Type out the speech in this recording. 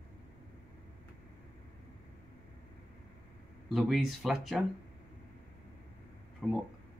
Louise Fletcher from